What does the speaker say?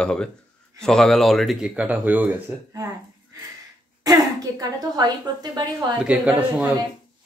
হবে। সকালবেলা already cake কাটা হয়েও গেছে। হ্যাঁ, কেক কাটা তো হয়ই, প্রত্যেকবারই হয়। কেক কাটার সময়।